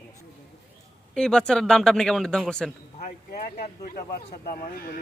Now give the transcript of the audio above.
এই বাচ্চাটার দামটা আপনি কেমন নির্ধারণ করছেন? ভাই, এক আর দুইটা বাচ্চার দাম আমি বলি।